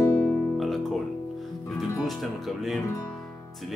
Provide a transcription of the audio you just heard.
על הכל. תבדקו שאתם מקבלים.